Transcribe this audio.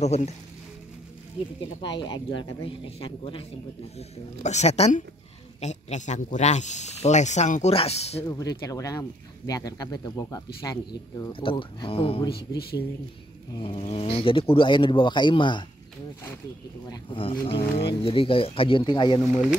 Ruhun teh. Gitu cenah Pak, jual kabeh lesang kuras sebutna gitu. Setan? Lesang kuras. Lesang kuras. Heeh, bener cara urang beakeun kabeh teu boga pisan gitu. Guris-guriseun. Jadi kudu aya nu dibawa ka imah. Terus aya kitu urang kudu. Jadi kajeun ting aya nu meuli.